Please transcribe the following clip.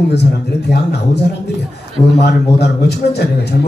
먹는 사람들은 대학 나온 사람들이야. 그 말을 못 알아먹고 1,000원짜리가 잘못.